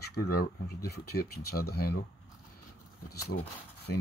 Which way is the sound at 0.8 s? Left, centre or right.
Left.